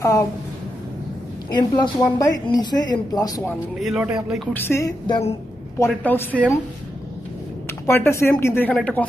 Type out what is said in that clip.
N plus one by নিচে N plus one, এই লটা অ্যাপ্লাই করছি। দেন পরেরটাও সেম, পরেরটা সেম, কিন্তু এখানে একটা কথা।